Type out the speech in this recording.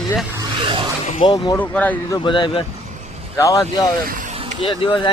છે. બહુ મોડું કરાવી દીધું બધા ભાઈ. જવા દો હવે 2 દિવસ.